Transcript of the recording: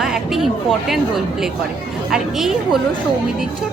একটি important role play করে। আর এই হলো সৌমিদির ছোট্ট।